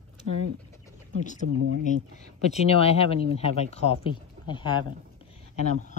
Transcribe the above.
All right. It's the morning. But you know, I haven't even had my coffee. I haven't. And I'm